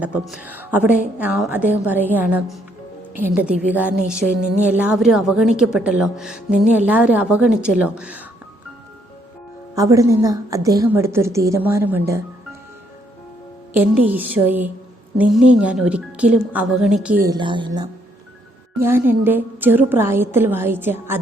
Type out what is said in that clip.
അപ്പം അവിടെ അദ്ദേഹം പറയുകയാണ്, എന്റെ ദിവ്യകാരുണ്യ ഈശോയെ, നിന്നെ എല്ലാവരും അവഗണിക്കപ്പെട്ടല്ലോ, നിന്നെ എല്ലാവരും അവഗണിച്ചല്ലോ. അവിടെ നിന്ന് അദ്ദേഹം എടുത്തൊരു തീരുമാനമുണ്ട്, എന്റെ ഈശോയെ, നിന്നെ ഞാൻ ഒരിക്കലും അവഗണിക്കുകയില്ല എന്ന്. ഞാൻ എന്റെ ചെറുപ്രായത്തിൽ വായിച്ച